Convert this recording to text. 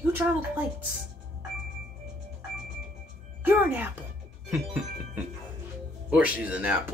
You turn on the lights. You're an apple. Or she's an apple.